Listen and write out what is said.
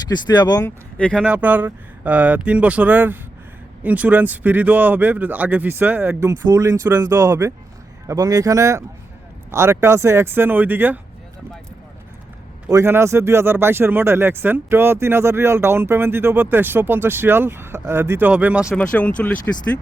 কিস্তি। এবং এখানে আপনার 3 বছরের ইন্স্যুরেন্স ফ্রি দেওয়া হবে, আগে পিছে একদম ফুল ইন্স্যুরেন্স দেওয়া হবে। এবং এখানে আরেকটা আছে এক্সেন, ওইদিকে ওইখানে আছে 2022-এর মডেল এক্সেন। তো 3000 Real down payment দিতে হবে, 2350 রিয়াল দিতে হবে মাসে মাসে, 39 কিস্তি।